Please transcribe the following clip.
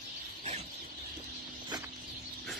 (no speech)